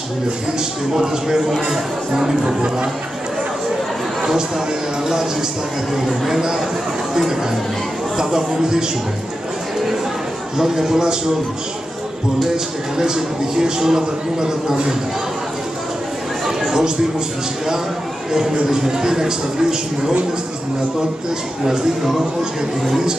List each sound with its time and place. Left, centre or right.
0.9 s a man's voice: centre
5.9 s speech: centre
8.2 s a man's voice: right
10.6 s a man's voice: centre
12.9 s a man's voice: right
18.3 s a man's voice: centre